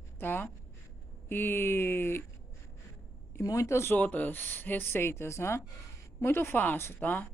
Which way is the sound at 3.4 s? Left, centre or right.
Left.